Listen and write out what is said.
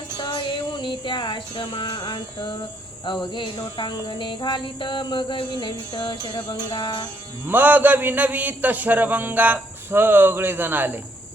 येऊनी त्या आश्रमांत अवघे लोटांगणे घालीत मग विनवित शरभंगा. मग विनवीत शरभंगा, सगळे जण आले.